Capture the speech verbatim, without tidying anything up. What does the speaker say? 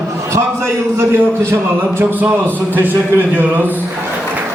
Hamza Yıldız'a bir alkış alalım. Çok sağ olsun. Teşekkür ediyoruz.